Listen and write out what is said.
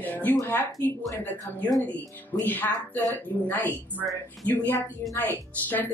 You have people in the community. We have to unite. Right. We have to unite. Strength.